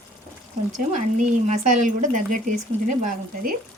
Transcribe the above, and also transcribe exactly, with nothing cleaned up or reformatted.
కొంచెం అన్ని మసాలాలు కూడా దగ్గట్టు వేసుకుంటేనే బాగుంటుంది.